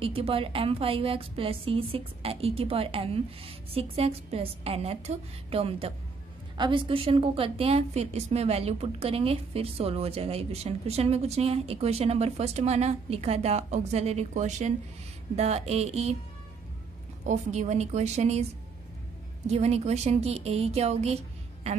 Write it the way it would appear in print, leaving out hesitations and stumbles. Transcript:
E की power m 5x plus c 6 e की power m 6x plus nth term तक। अब इस क्वेश्चन को करते हैं, फिर इसमें वैल्यू पुट करेंगे, फिर सोल्व हो जाएगा ये क्वेश्चन। क्वेश्चन में कुछ नहीं है। Equation number first माना, लिखा the auxiliary equation, the AE of given equation is, given equation की AE क्या होगी?